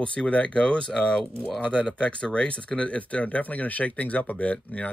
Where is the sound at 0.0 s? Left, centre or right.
Left.